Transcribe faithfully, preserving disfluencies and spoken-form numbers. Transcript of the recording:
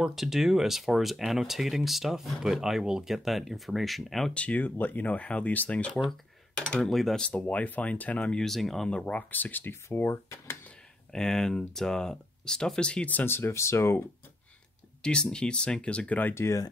Work to do as far as annotating stuff, but I will get that information out to you, let you know how these things work. Currently, that's the Wi-Fi antenna I'm using on the Rock sixty-four, and uh, stuff is heat sensitive, so decent heatsink is a good idea.